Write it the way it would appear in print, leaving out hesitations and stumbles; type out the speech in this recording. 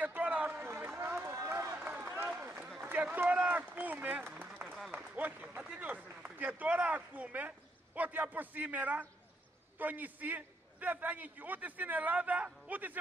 Και τώρα ακούμε. Όχι, θα τελειώσω. Και τώρα ακούμε ότι από σήμερα το νησί δεν θα ανήκει ούτε στην Ελλάδα ούτε σε